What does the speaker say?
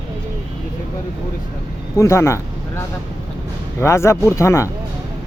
কোন থানা? রাজাপুর থানা।